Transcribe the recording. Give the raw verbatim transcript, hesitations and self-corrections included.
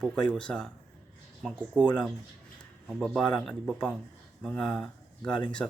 Po kayo sa mangkukulam, mambabarang at iba pang mga galing sa.